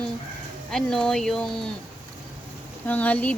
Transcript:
Ano, yung mga.